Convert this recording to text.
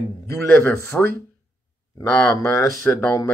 You living free? Nah, man, that shit don't make